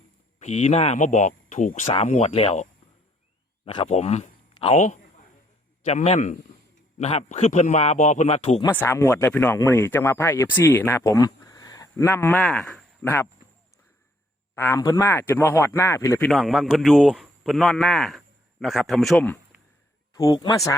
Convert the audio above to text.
ผีหน้ามาบอกถูกสามงวดแล้วนะครับผม เอาจะแม่นนะครับ คือเพิ่นว่าบอเพิ่นว่าถูกมาสามงวดแล้วพี่น้องมื้อนี้จังมาไพ่ FC นะครับผมนำมานะครับ ตามเพิ่นมาจนว่าฮอดหน้าพี่เลยพี่น้องบางเพิ่นอยู่เพิ่นนอนหน้านะครับท่านผู้ชม ถูกมาสา